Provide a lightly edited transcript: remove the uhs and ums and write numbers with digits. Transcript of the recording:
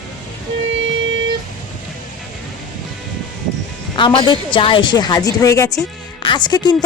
আমাদের চা এসে হাজির হয়ে গেছে। আজকে কিন্তু।